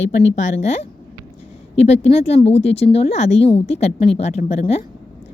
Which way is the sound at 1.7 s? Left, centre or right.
Left.